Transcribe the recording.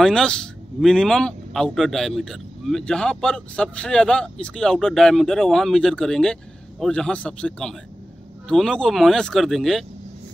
Minus minimum outer diameter, जहाँ पर सबसे ज़्यादा इसकी आउटर डायमीटर है वहाँ मेजर करेंगे और जहाँ सबसे कम है दोनों को माइनस कर देंगे।